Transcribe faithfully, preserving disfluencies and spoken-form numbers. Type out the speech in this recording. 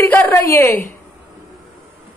कर रही है।